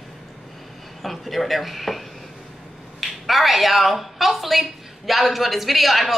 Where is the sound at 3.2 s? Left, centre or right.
Centre.